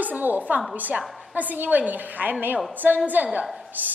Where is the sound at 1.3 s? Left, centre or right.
Right.